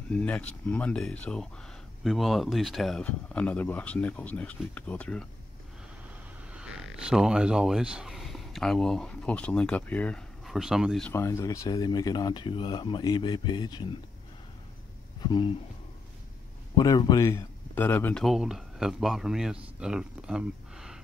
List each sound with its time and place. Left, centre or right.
0.1 s speech: centre
6.5 s speech: centre
15.2 s speech: centre
16.7 s speech: centre